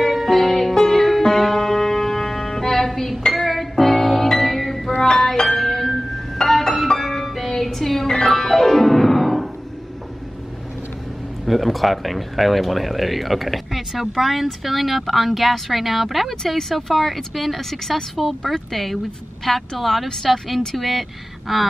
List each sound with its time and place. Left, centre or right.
0.1 s music: centre
3.3 s music: centre
4.9 s music: left; by 9.5 s centre
11.4 s a woman's voice: centre
21.5 s speech: centre